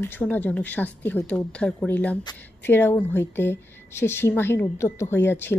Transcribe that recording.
লাঞ্ছনাজনক শাস্তি হইতে উদ্ধার করিলাম। ফেরাউন হইতে সে সীমাহীন উদ্যত হইয়াছিল।